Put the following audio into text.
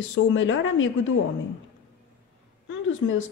Sou o melhor amigo do homem. Um dos meus